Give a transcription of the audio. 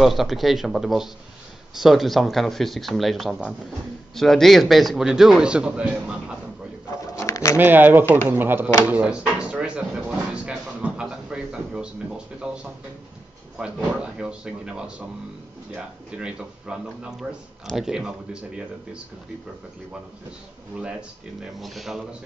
First application, but it was certainly some kind of physics simulation sometime. So the idea is basically what you do is For the Manhattan Project. Yeah, I was probably from the Manhattan Project, you're right. The story is that there was this guy from the Manhattan Project and he was in the hospital or something, quite bored, and he was thinking about some generator of random numbers, and came up with this idea that this could be perfectly one of these roulettes in the Monte Carlo casino.